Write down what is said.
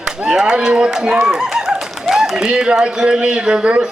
ಯಾರು ಇವತ್ತು ನೋಡು, ಇಡೀ ರಾಜ್ಯದಲ್ಲಿ ಇದರ.